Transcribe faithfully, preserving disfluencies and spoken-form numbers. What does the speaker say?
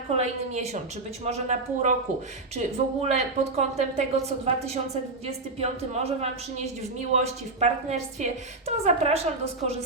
Kolejny miesiąc, czy być może na pół roku, czy w ogóle pod kątem tego, co dwa tysiące dwudziesty piąty może Wam przynieść w miłości, w partnerstwie, to zapraszam do skorzystania.